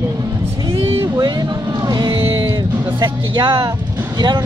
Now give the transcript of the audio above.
Sí, bueno, o sea, es que ya tiraron.